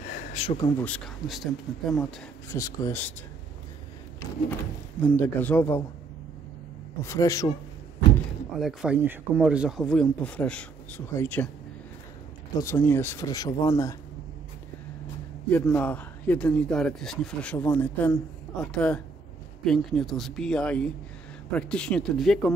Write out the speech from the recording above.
Szukam wózka. Następny temat. Wszystko jest. Będę gazował po freshu, ale jak fajnie się komory zachowują po freshu. Słuchajcie, to co nie jest freshowane, jeden idaret jest niefreshowany, ten, a te pięknie to zbija i praktycznie te dwie komory.